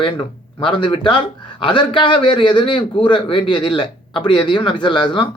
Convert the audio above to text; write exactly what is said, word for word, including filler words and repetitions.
வேண்டும். மறந்துவிட்டால் அதற்காக வேறு எதனையும் கூற வேண்டியதில்லை. அப்படி எதையும் நபி ஸல்லல்லாஹு அலைஹி வஸல்லம்.